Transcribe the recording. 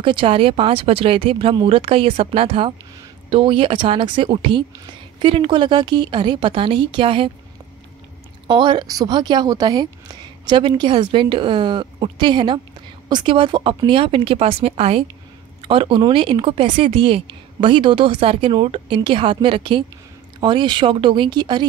के 4 या 5 बज रहे थे, ब्रह्म मुहूर्त का ये सपना था। तो ये अचानक से उठी, फिर इनको लगा कि अरे पता नहीं क्या है। और सुबह क्या होता है, जब इनके हस्बैंड उठते हैं ना, उसके बाद वो अपने आप इनके पास में आए और उन्होंने इनको पैसे दिए, वही 2-2 हज़ार के नोट इनके हाथ में रखे। और ये शॉक्ड हो गई कि अरे।